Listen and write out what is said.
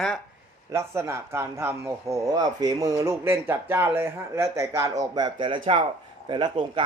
ฮะ ลักษณะการทำโอ้โหฝีมือลูกเล่นจัดจ้านเลยฮะแล้วแต่การออกแบบแต่ละเช่าแต่ละโครงการ